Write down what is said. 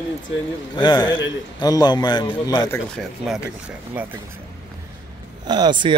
ثاني الله يسهل عليه. اللهم امين. الله يعطيك الخير، الله يعطيك الخير، الله يعطيك الخير.